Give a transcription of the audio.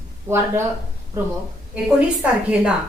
Ward प्रमुख. 19 तारखेला.